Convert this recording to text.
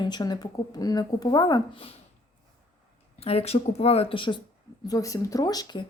Нічого не купувала. А якщо купувала, то щось зовсім трошки.